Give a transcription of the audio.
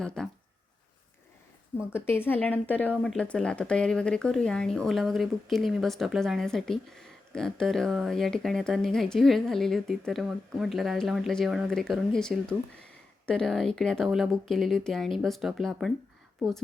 होता. मग ते झाल्यानंतर म्हटलं चला आता तयारी वगैरे करूया आणि ओला वगैरे बुक केली मी बसस्टॉपला जाण्यासाठी. तर या ठिकाणी आता निघायची वेळ झालेली होती, तर मग म्हटलं राजला म्हटलं जेवण वगैरे करून घेशील तू. तर इकडे आता ओला बुक केलेली होती आणि बसस्टॉपला आपण पोहोचणार.